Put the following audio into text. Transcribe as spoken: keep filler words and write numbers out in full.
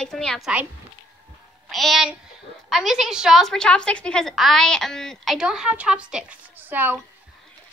On the outside. And I'm using straws for chopsticks because I am I don't have chopsticks. So.